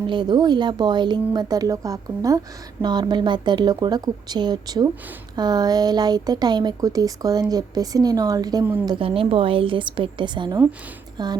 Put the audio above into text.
లేదు, ఇలా బాయిలింగ్ మెథడ్లో కాకుండా నార్మల్ మెథడ్లో కూడా కుక్ చేయొచ్చు. ఎలా అయితే టైం ఎక్కువ తీసుకోదని చెప్పేసి నేను ఆల్రెడీ ముందుగానే బాయిల్ చేసి పెట్టేశాను.